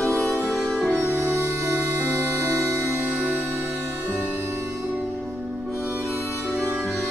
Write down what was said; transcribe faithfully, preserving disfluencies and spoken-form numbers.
(no speech)